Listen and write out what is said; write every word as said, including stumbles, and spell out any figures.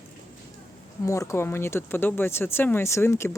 Морква мені тут подобається. Це мої свинки.